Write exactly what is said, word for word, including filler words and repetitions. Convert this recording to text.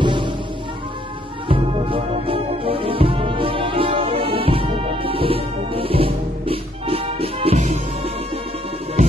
(no speech)